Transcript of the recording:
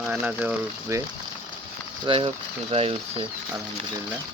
হয় না যে ওর উঠবে। যাই হোক, যাই উঠছে আলহামদুলিল্লাহ।